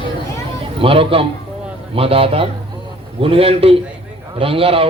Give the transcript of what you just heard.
మరొక మా దాత గునిగంటి రంగారావు.